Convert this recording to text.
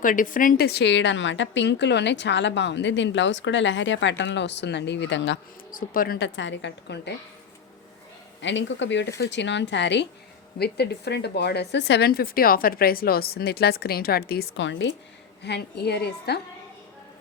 ఒక different shade అనమాట. పింక్లోనే చాలా బాగుంది. దీని బ్లౌజ్ కూడా లహరియా ప్యాటర్న్లో వస్తుందండి. ఈ విధంగా సూపర్ ఉంటుంది శారీ కట్టుకుంటే. అండ్ ఇంకొక beautiful chinon saree with different borders, 750 offer ప్రైస్లో వస్తుంది. ఇట్లా స్క్రీన్ షాట్ తీసుకోండి. And here is the